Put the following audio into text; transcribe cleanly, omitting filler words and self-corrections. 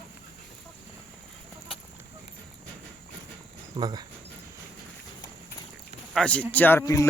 बघा, अशी चार पिल्ल.